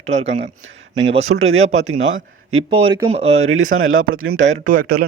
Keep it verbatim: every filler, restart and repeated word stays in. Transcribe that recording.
ஆக்டராக இருக்காங்க. நீங்கள் வசூல் ரீதியாக பார்த்தீங்கன்னா இப்போ வரைக்கும் ரிலீஸ் ஆன எல்லா படத்துலையும் டயர் டூ ஆக்டரில்.